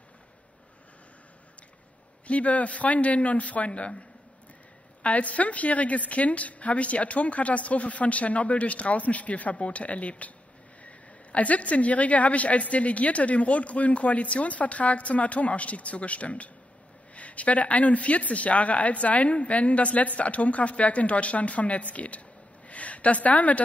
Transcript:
Liebe Freundinnen und Freunde, als fünfjähriges Kind habe ich die Atomkatastrophe von Tschernobyl durch Draußenspielverbote erlebt. Als 17-Jährige habe ich als Delegierte dem rot-grünen Koalitionsvertrag zum Atomausstieg zugestimmt. Ich werde 41 Jahre alt sein, wenn das letzte Atomkraftwerk in Deutschland vom Netz geht. Dass damit